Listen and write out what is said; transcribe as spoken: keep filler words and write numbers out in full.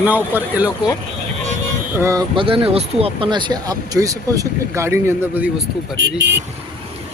એના ઉપર એ લોકો અ, બધાને વસ્તુ આપવાના છે. આપ જોઈ શકો છો કે ગાડીની અંદર બધી વસ્તુ ભરેલી છે.